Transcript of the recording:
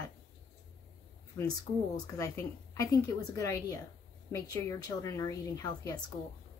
From the schools, because I think it was a good idea. Make sure your children are eating healthy at school.